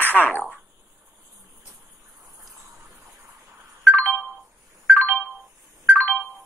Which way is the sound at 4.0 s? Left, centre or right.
Right.